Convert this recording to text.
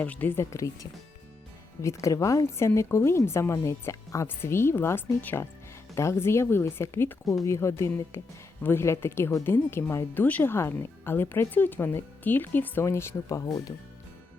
Завжди закриті. Відкриваються не коли їм заманеться, а в свій власний час. Так з'явилися квіткові годинники. Вигляд такі годинники мають дуже гарний, але працюють вони тільки в сонячну погоду.